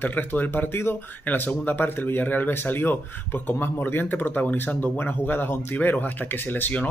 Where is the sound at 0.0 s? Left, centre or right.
Left.